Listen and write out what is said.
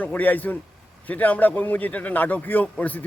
করে আইসুন, সেটা আমরা কইমু যে এটা একটা নাটকীয় পরিস্থিতি।